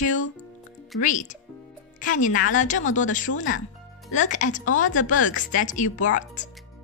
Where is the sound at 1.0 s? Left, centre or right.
Left.